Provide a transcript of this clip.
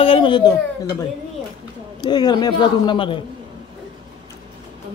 मुझे दो मतलब भाई। ये घर में अपना तुमना मारे।